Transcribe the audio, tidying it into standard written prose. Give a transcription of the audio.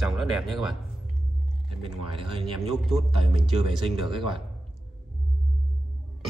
Trong rất đẹp nhé các bạn. Bên ngoài thì hơi nhem nhuốc chút tại mình chưa vệ sinh được các bạn.